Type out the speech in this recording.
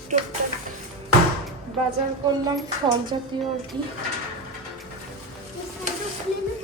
টুকটাক বাজার করলাম, ফল জাতীয় আর কি।